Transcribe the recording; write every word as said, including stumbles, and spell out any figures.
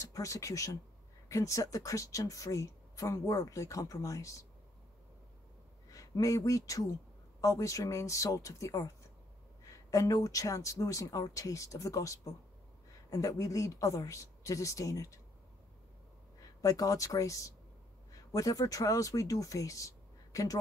Of persecution can set the Christian free from worldly compromise. May we too always remain salt of the earth, and no chance losing our taste of the gospel, and that we lead others to disdain it. By God's grace, whatever trials we do face can draw